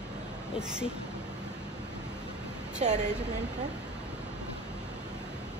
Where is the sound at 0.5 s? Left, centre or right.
Centre.